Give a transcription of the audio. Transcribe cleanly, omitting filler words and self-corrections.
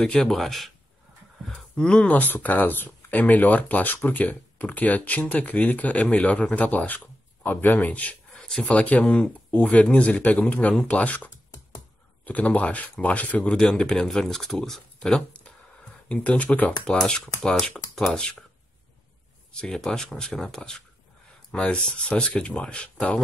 Aqui é borracha. No nosso caso, é melhor plástico. Por quê? Porque a tinta acrílica é melhor para pintar plástico, obviamente. Sem falar que o verniz ele pega muito melhor no plástico do que na borracha. A borracha fica grudando dependendo do verniz que tu usa, entendeu? Então, tipo aqui, ó, plástico, plástico, plástico. Isso aqui é plástico? Acho que não é plástico. Mas só isso aqui é de borracha. Tá, vamos.